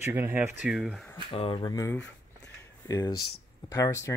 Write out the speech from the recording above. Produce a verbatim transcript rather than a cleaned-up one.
What you're gonna have to uh, remove is the power steering.